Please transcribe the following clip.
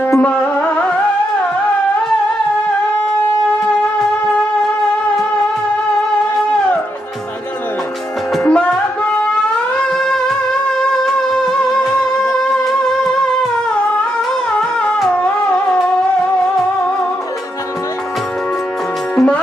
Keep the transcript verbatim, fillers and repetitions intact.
মা। মা।